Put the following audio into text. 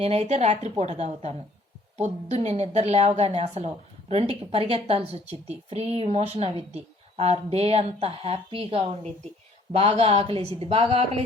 నేనైతే రాత్రిపూట తాగుతాను. పొద్దున్నే నిద్ర లేవగానే అసలు రెంటికి పరిగెత్తాల్సి వచ్చిద్ది, ఫ్రీ మోషన్ అవిద్ది, ఆ డే అంతా హ్యాపీగా ఉండిద్ది, బాగా ఆకలేసిద్ది. బాగా ఆకలి.